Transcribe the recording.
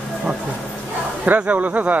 Okay. Gracias, Julio César.